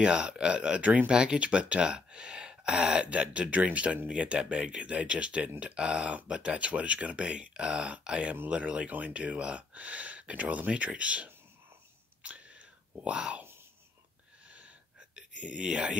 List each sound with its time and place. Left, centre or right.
0.0 s speech: centre
12.2 s whispering: right
14.5 s a sound: right